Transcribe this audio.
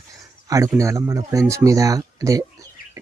ఆడుకునే వాళ్ళం మన ఫ్రెండ్స్ మీద అదే.